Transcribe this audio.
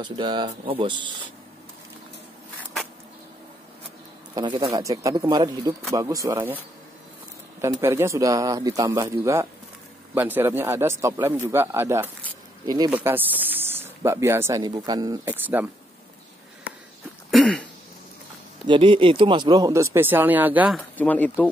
Sudah ngobos karena kita nggak cek, tapi kemarin hidup bagus suaranya. Dan pernya sudah ditambah juga, ban serepnya ada, stop lamp juga ada. Ini bekas bak biasa nih, bukan X-Dam. Jadi itu Mas Bro untuk spesial niaga, cuman itu.